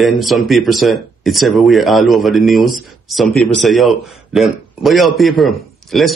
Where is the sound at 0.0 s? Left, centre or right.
Centre.